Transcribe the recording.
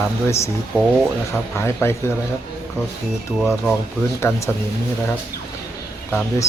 ามด้วยสีโป๊นะครับ หายไปคืออะไรครับ ก็คือตัวรองพื้นกันสนิมนี่นะครับ ตามด้วย